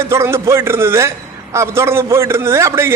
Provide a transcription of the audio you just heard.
தொடர்ந்து போயிட்டு இருந்தது. அப்ப தொடர்ந்து போயிட்டு இருந்தது. அப்படியே.